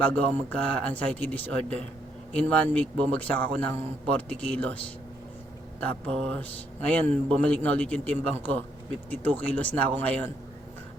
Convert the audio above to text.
Bago ako magka-anxiety disorder. In one week, bumagsak ako ng 40 kilos. Tapos, ngayon, bumalik na ulit yung timbang ko. 52 kilos na ako ngayon.